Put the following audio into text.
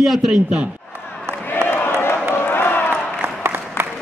Día 30.